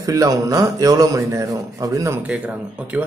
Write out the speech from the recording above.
Fill ஆகும்னா எவ்வளோ மணி நேரம் அப்படின்னு நம்ம கேட்குறாங்க. ஓகேவா?